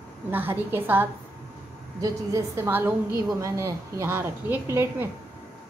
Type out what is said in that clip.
नहारी के साथ जो चीज़ें इस्तेमाल होंगी वो मैंने यहाँ रख ली एक प्लेट में।